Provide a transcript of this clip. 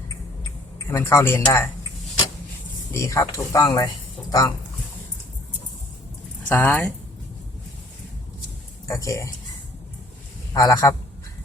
ให้มันเข้าเลนได้ ดีครับ ถูกต้องเลย ถูกต้อง ซ้าย โอเค เอาละครับ